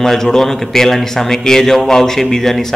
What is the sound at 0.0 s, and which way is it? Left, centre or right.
A man's voice, centre.